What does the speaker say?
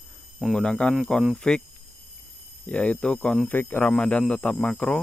Menggunakan config, yaitu config Ramadan tetap makro.